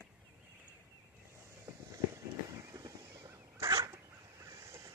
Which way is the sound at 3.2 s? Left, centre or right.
Right.